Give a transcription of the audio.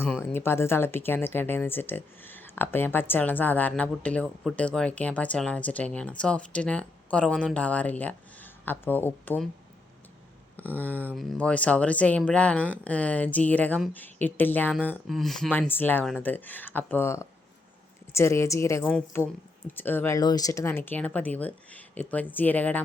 ഇനിയിപ്പോൾ അത് തിളപ്പിക്കാൻ നിൽക്കണ്ടേന്ന് വെച്ചിട്ട്. അപ്പോൾ ഞാൻ പച്ചവെള്ളം സാധാരണ പുട്ട് കുഴയ്ക്കാൻ പച്ചവെള്ളം വെച്ചിട്ട് തന്നെയാണ്. സോഫ്റ്റിന് കുറവൊന്നും ഉണ്ടാവാറില്ല. അപ്പോൾ ഉപ്പും വോയിസ് ഓവർ ചെയ്യുമ്പോഴാണ് ജീരകം ഇട്ടില്ല എന്ന് മനസ്സിലാവണത്. അപ്പോൾ ചെറിയ ജീരകവും ഉപ്പും വെള്ളം ഒഴിച്ചിട്ട് നനയ്ക്കുകയാണ് പതിവ്. ഇപ്പോൾ ജീരകം ഇടാൻ.